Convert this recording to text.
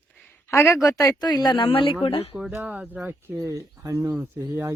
ಹಾಗಾಗಿ ಗೊತ್ತಾಯ್ತು, ಇಲ್ಲ ನಮ್ಮಲ್ಲಿ ಕೂಡ ದ್ರಾಕ್ಷಿ ಹಣ್ಣು ಸಿಹಿಯಾಗಿ.